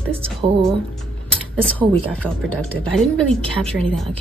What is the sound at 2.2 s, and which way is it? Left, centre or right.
Speech, centre.